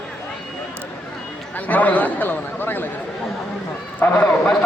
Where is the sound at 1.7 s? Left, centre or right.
Left.